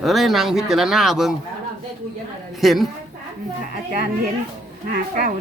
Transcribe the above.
เลยนั่งพิจารณาเบิ่ง เห็น พระอาจารย์เห็น59